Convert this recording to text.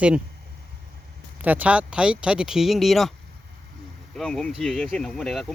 ซ็น แต่ถ้าใช้ถี่ๆยิ่งดีเนาะ แต่ว่าผมที่ยังเส้นผมไม่ได้วัดผม